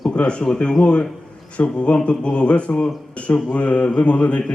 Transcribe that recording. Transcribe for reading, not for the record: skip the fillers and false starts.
Покращувати умови, щоб вам тут було весело, щоб ви могли знайти.